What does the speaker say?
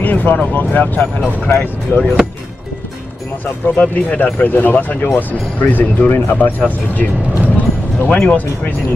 In front of us, we have Chapel of Christ Glorious King. You must have probably heard that President Obasanjo was in prison during Abacha's regime. So when he was in prison in